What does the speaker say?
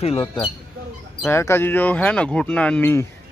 Feel होता है। पैर का जो है ना घुटना, नी।